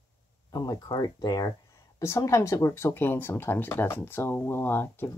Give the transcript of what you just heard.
on my cart there. But sometimes it works okay and sometimes it doesn't. So we'll give